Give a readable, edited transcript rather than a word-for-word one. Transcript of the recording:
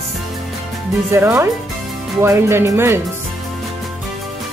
These are all wild animals.